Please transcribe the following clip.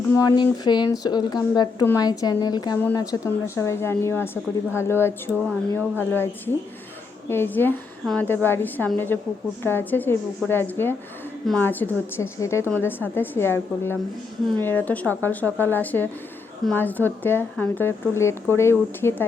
Good morning friends, welcome back to my channel. কেমন আছো তোমরা সবাই জানিও, আশা করি ভালো আছো, আমিও ভালো আছি। এই যে আমাদের বাড়ির সামনে যে পুকুরটা আছে, সেই পুকুরে আজকে মাছ ধরছে, সেটাই তোমাদের সাথে শেয়ার করলাম। এরা তো সকাল সকাল আসে মাছ ধরতে, আমি তো একটু লেট করেই উঠি, তাই।